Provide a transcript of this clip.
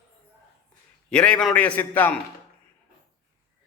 இறைவனுடைய சித்தம்.